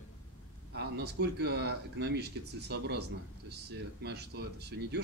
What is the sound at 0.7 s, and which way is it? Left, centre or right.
Speech, right.